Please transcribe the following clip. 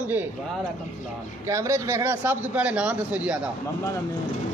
جی۔ علیکم سلام۔ کیمرے چ ویکھنا، سب توں پہلے ناں دسو جی آپدا۔ محمد امین۔